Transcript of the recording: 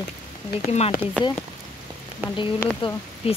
এদিকে মাটি, যে মাটিগুলো তো।